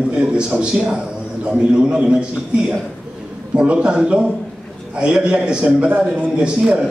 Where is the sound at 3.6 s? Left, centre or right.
Centre.